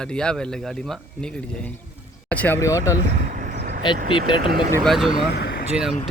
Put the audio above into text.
ગાડી આવે એટલે ગાડીમાં નીકળી જાય. આ છે આપણી hotel, HP petrol પંપની બાજુમાં, જે નામ.